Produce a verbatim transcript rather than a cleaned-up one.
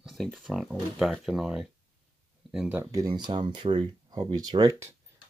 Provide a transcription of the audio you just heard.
I think front or back, and I end up getting some through Hobbies Direct.